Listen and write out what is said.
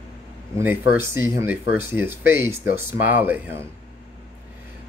When they first see him, they first see his face, they'll smile at him.